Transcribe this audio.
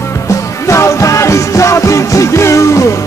Nobody's talking to you.